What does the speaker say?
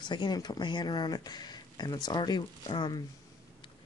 I can't even put my hand around it, and it's already.